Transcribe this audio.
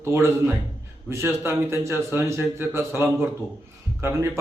तोडच नाही. विशेषतः मी त्यांच्या सहनशीलतेला सलाम करतो, कारण मी.